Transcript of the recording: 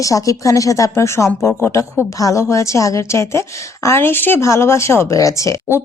শাকিব খানের সাথে আপনার সম্পর্কটা খুব ভালো হয়েছে আগের চাইতে, আর নিশ্চয়ই ভালোবাসাও বেড়েছে।